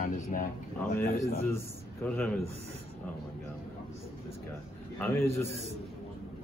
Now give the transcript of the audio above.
His neck. I mean, it's just Coach M is, oh my God, this guy. I mean, it's just.